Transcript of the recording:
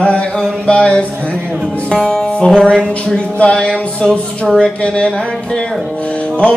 Unbiased hands. For in truth I am so stricken and I care.